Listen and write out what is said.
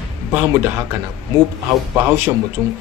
Ba mu da haka nan. Mu Bahaushen mutum.